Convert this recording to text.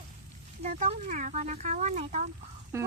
เราต้องหาก่อนนะคะว่าไหนต้น